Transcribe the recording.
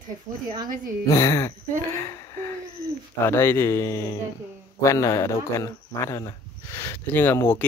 Thành phố thì ăn cái gì? Ở đây thì quen rồi, ở đâu quen mát hơn rồi. Thế nhưng mà mùa.